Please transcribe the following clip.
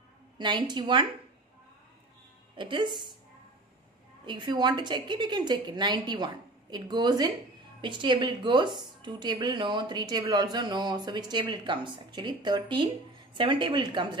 91. It is, if you want to check it, you can check it. 91. It goes in which table it goes? 2 table, no. 3 table also, no. So which table it comes? Actually 13, 7 table it comes.